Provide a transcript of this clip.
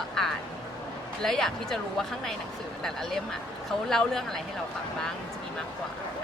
อ่าน แล้วอยากที่จะรู้ว่าข้างในหนังสือแต่ละเล่มอ่ะเขาเล่าเรื่องอะไรให้เราฟังบ้างจะมีมากกว่า